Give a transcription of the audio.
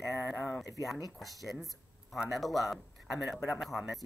And if you have any questions, comment below. I'm going to open up my comments.